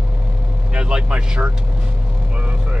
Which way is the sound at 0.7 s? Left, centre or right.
Right.